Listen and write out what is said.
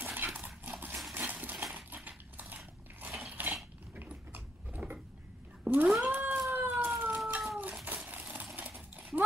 Wow!